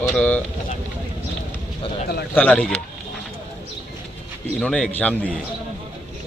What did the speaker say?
और तलाठी के इन्होंने एग्ज़ाम दिए।